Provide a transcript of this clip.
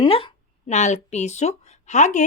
4 piece. ಹಾಗೆ.